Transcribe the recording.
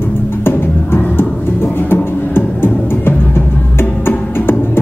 (no speech)